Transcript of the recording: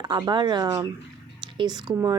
আবার এস কুমার।